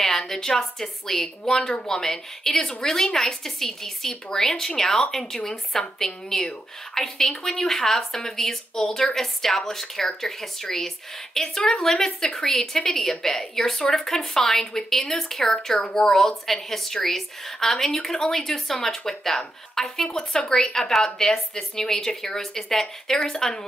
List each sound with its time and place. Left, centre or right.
0.3 s speech: centre